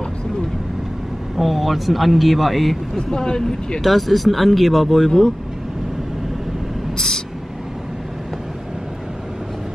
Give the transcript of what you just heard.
Absolut. Oh, das ist ein Angeber, ey. Das war ein Hütchen. Das ist ein Angeber, Volvo.